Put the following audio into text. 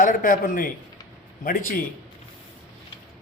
Ballot పేపర్ని మడిచి.